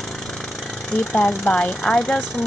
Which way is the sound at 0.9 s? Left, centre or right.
Centre.